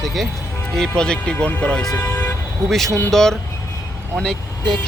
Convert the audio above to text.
থেকে এই প্রজেক্টটি গ্রহণ করা হয়েছে। খুবই সুন্দর, অনেক।